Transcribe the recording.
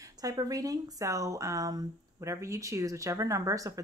type of reading. So whatever you choose, whichever number. So for